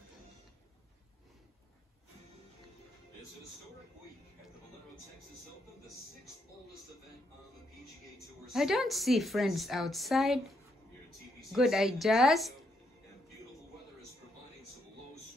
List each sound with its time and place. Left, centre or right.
8.5 s a woman's voice: centre